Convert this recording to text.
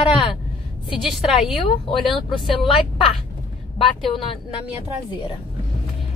Se distraiu olhando pro celular e pá, bateu na minha traseira.